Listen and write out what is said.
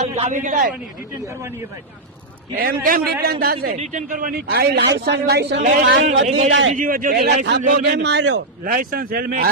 ચાવી કીધાય. ડિટેન કરવાની છે ભાઈ. એમ કેમ ડિટેન થશે? ડિટેન કરવાની. આ લાયસન્સ બાયસન્સ વાત વધી જાય. બીજી વાત જો, પેલા થાપો કેમ માર્યો? Licence, helmet.